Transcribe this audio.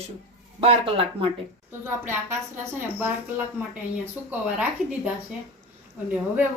12 કલાક માટે. તો જો આપણે આ કાસરા છે ને 12 કલાક માટે અહીંયા સુકવવા રાખી દીધા છે અને હવે.